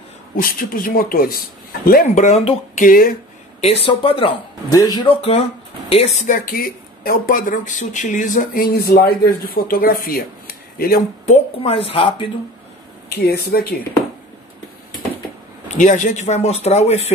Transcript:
Os tipos de motores. Lembrando que esse é o padrão de Girocam. Esse daqui é o padrão que se utiliza em sliders de fotografia. Ele é um pouco mais rápido que esse daqui. E a gente vai mostrar o efeito.